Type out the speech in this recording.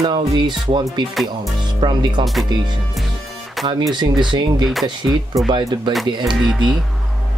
Now is 150 ohms from the computations. I'm using the same data sheet provided by the LED.